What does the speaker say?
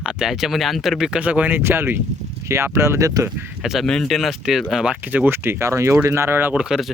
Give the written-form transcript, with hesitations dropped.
आता ह्याच्यामध्ये आंतरपीक कसं कोणी चालू आहे हे आपल्याला देतं, ह्याचा मेंटेनन्स ते बाकीच्या गोष्टी, कारण एवढे नारळ लागवड खर्च.